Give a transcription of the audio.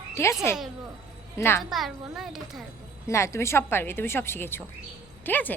ঠিক আছে? না। পারবো না, এটা ছাড়বো। না, তুমি সব পারবে, তুমি সব শিখেছো, ঠিক আছে?